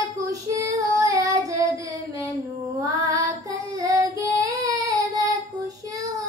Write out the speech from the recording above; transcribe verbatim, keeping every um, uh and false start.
खुश होया जद मैनू आखन लगे, मैं खुश।